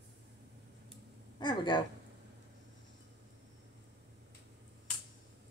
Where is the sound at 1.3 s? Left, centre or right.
Centre.